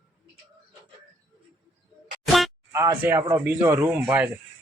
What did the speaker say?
આ છે આપણો બીજો રૂમ ભાઈ.